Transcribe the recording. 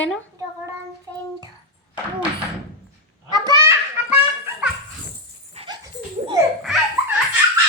ಏನು? Jordan paint. ಅಪ್ಪ, ಅಪ್ಪ.